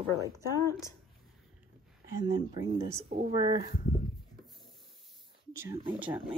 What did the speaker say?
Over like that, and then bring this over gently, gently.